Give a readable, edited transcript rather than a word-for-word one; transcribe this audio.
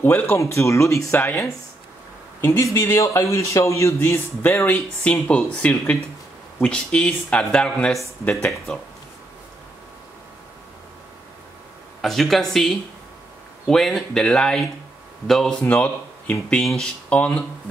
Welcome to Ludiq Science. In this video I will show you this very simple circuit, which is a darkness detector. As you can see, when the light does not impinge on